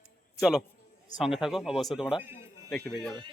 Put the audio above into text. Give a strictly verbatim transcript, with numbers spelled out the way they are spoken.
চলো সঙ্গে থাকো, অবশ্যই তোমরা দেখতে পেয়ে যাবে।